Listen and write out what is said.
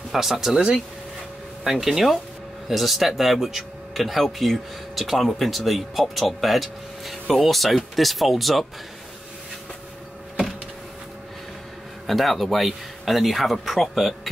Pass that to Lizzie. Thank you. There's a step there which can help you to climb up into the Poptop bed, but also this folds up and out the way, and then you have a proper